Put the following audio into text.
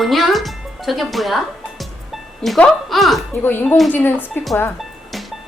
뭐냐? 저게 뭐야? 이거? 응. 이거 인공지능 스피커야.